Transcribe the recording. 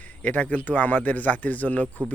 এটা কিন্তু আমাদের জাতির জন্য খুবই।